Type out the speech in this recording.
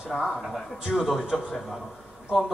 知らん？柔道一直線の近藤。